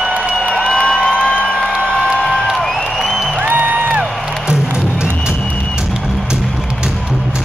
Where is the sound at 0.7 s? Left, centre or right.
Centre.